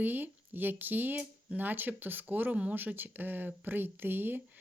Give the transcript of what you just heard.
Які начебто скоро можуть прийти.